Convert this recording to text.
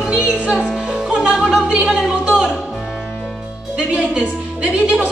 Cornisas, con la golondrina en el motor. De Vieites nos.